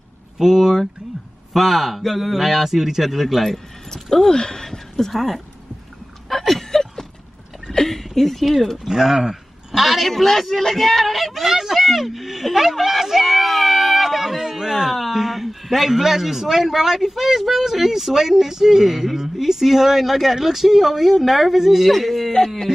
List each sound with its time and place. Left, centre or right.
0.4 s a man's voice: centre
3.3 s a man's voice: centre
6.2 s a sound: centre
7.9 s speech: centre
8.8 s a man's voice: centre
12.5 s a sound: centre
15.0 s a man's voice: centre